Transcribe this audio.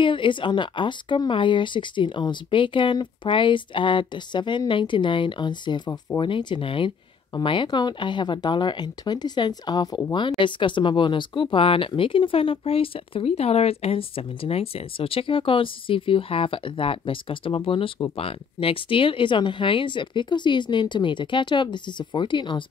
Deal is on the Oscar Mayer 16-ounce bacon, priced at $7.99, on sale for $4.99. On my account, I have $1.20 off one best customer bonus coupon, making the final price $3.79. So check your accounts to see if you have that best customer bonus coupon. Next deal is on Heinz Pickle Seasoning Tomato Ketchup. This is a 14-ounce